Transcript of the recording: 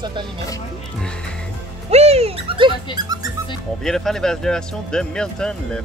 Oui! On vient de faire l'évaluation de Milton, le